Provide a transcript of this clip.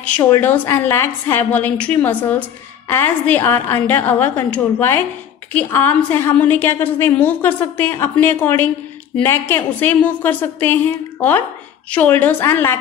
Shoulders and legs have voluntary muscles as they are under our control. Why? क्योंकि arms हैं, हम उन्हें क्या कर सकते हैं, मूव कर सकते हैं अपने अकॉर्डिंग। नेक है उसे मूव कर सकते हैं, और shoulders and leg.